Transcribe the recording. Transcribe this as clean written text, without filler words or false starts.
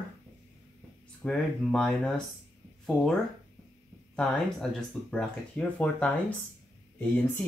Squared minus 4 times, I'll just put bracket here, 4 times A and C.